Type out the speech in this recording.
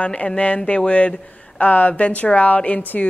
And then they would venture out into